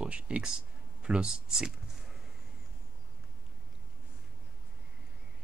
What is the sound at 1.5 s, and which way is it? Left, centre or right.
Computer keyboard, centre.